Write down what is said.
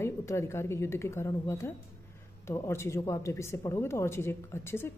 उत्तराधिकार के युद्ध के कारण हुआ था। तो और चीज़ों को आप जब इससे पढ़ोगे तो और चीज़ें अच्छे से।